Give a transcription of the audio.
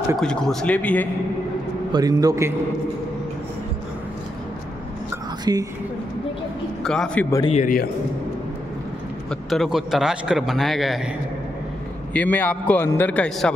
पे कुछ घोंसले भी है परिंदों के। काफ़ी बड़ी एरिया, पत्थरों को तराश कर बनाया गया है। ये मैं आपको अंदर का हिस्सा।